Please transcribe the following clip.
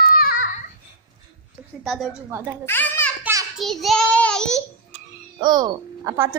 Tô sentada de uma das. Ô, a patroa.